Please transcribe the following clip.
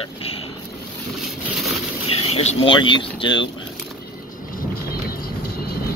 Here's more Youth Dew.